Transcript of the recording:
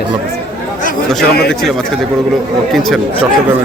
দর্শক, আমরা দেখছিলাম আজকে যে গরুগুলো কিনছেন চট্টগ্রামের।